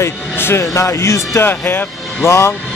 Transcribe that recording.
I used to have long.